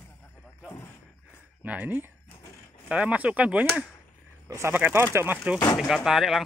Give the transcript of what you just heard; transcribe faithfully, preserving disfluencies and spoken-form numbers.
Nah, ini saya masukkan buahnya. Nggak usah pakai tojok Mas Bro, tinggal tarik langsung.